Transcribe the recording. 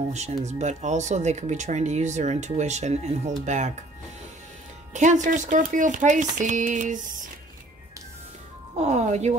Emotions, but also they could be trying to use their intuition and hold back. Cancer, Scorpio, Pisces. Oh, you